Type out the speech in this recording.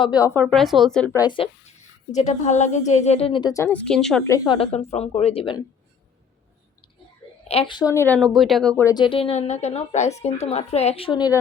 সবই offer price, wholesale প্রাইসে। যেটা ভাল লাগে, যে যেটা নিতে চান স্ক্রিনশট রেখে অর্ডার কনফার্ম করে দিবেন। 199 টাকা করে, যেটাই নেন না কেন প্রাইস কিন্তু মাত্র 199।